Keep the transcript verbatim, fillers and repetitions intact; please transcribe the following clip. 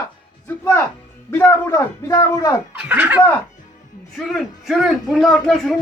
Zıpla. Bir daha buradan. Bir daha buradan. Zıpla. Sürün. Sürün. Bunun altına sürün.